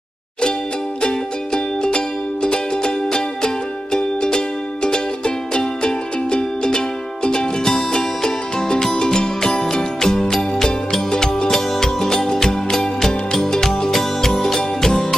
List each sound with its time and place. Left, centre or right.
1.0 s music: left